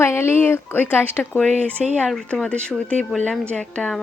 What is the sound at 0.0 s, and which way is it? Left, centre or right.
A woman's voice, left.